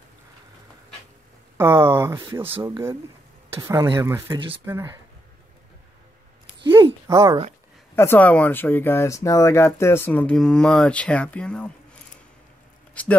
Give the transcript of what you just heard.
Oh, it feels so good to finally have my fidget spinner. Yay! Alright. That's all I want to show you guys. Now that I got this, I'm going to be much happier now. Still.